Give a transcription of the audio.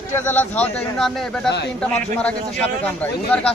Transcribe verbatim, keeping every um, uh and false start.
কুষ্টিয়া জেলা ঝাউদিয়া ইউনিয়নে এবারটা তিনটা মানুষ মারা গেছে সাপে কামড়ায়। উনার।